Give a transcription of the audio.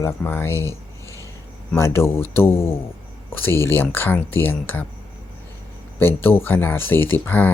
รักไม้ มาดูตู้สี่เหลี่ยมข้างเตียงครับ เป็นตู้ขนาด 45